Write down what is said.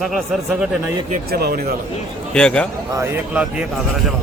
सगळा सरसकट आहे ना, एक एकच्या भावाने झाला. हे का? हा, 1,01,000च्या.